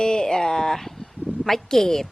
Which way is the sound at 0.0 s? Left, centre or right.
Centre.